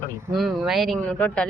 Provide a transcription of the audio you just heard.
Wiring નું total.